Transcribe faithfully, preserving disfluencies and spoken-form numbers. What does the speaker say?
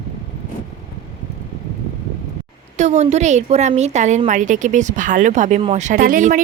তো বন্ধুরা, এরপর আমি তালের মাড়িটাকে বেশ ভালোভাবে মশারি তালের মাড়ি।